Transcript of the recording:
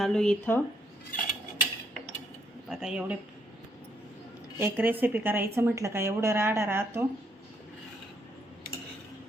आलो इथं. बघा, एवढे एक रेसिपी करायचं म्हटलं का एवढं राडा राहतो.